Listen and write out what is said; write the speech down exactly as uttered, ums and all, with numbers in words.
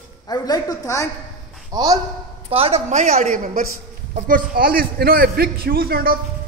I would like to thank all part of my R D A members. Of course, all these, you know, a big huge round of.